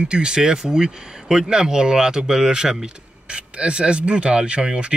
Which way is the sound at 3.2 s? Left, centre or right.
Right.